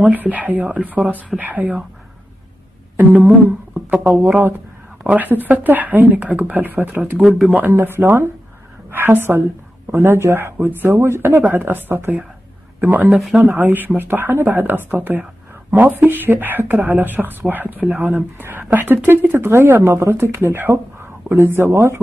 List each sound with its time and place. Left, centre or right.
0.0 s speech: right
3.0 s a sound: right
4.0 s speech: right
7.2 s speech: centre
7.8 s a woman's voice: right